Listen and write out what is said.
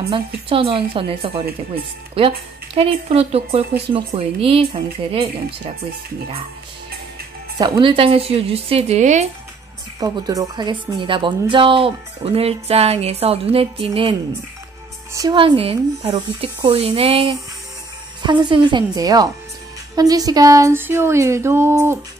39,000원 선에서 거래되고 있고요. 캐리 프로토콜 코스모코인이 강세를 연출하고 있습니다. 자, 오늘 장의 주요 뉴스들 짚어보도록 하겠습니다. 먼저 오늘 장에서 눈에 띄는 시황은 바로 비트코인의 상승세인데요. 현지 시간 수요일도